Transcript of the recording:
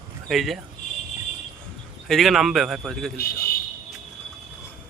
এই যে এদিকে নামবে ভাই, এদিকে চলে।